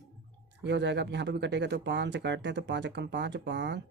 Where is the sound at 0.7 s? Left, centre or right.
Right.